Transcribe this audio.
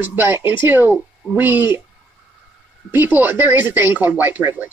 But until we people, there is a thing called white privilege.